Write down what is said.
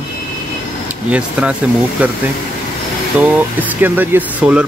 ये इस तरह से मूव करते हैं। तो इसके अंदर ये सोलर।